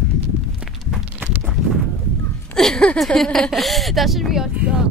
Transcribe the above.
That should be our song.